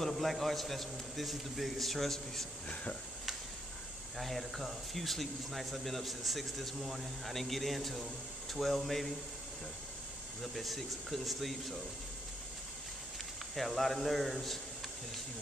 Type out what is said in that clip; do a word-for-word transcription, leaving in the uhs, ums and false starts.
For the Black Arts Festival, but this is the biggest, trust me. I had a, cou- a few sleepless nights. I've been up since six this morning. I didn't get in till twelve maybe. Okay. Was up at six, I couldn't sleep, so had a lot of nerves. Just, you know.